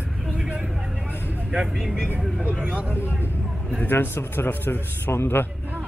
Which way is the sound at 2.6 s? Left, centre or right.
Right.